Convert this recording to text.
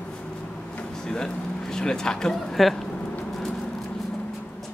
You see that? He's trying to attack him. Yeah.